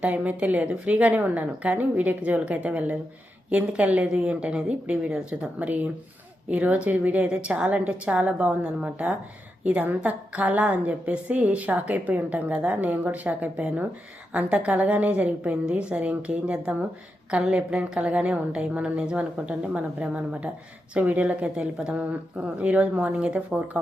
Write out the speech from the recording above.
Time అయితే లేదు, ఫ్రీగానే ఉన్నాను. కానీ వీడియోకి జోలికి అయితే వెళ్ళలేదు. ఎందుకు వెళ్ళలేదు ఏంటనేది ఇప్పుడు ఈ వీడియోలో చూద్దాం. మరి ఈరోజు వీడియో అయితే చాలా అంటే చాలా బాగుందనమాట. ఇదంతా కళ అని చెప్పేసి షాక్ అయిపోయి ఉంటాం కదా, నేను కూడా షాక్ అయిపోయాను. అంత కలగానే జరిగిపోయింది. సరే ఇంకేం చేద్దాము, కళలు ఎప్పుడైనా కలగానే ఉంటాయి, మనం నిజం అనుకుంటుంటే మన భ్రమ అనమాట. సో వీడియోలోకి అయితే వెళ్ళిపోదాము. ఈరోజు మార్నింగ్ అయితే 4.